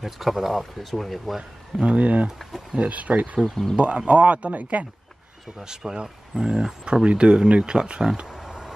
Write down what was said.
We have to cover that up because it's all going to get wet. Oh yeah, yeah, straight through from the bottom. Oh, I've done it again. It's all going to spray up. Yeah, probably do with a new clutch fan.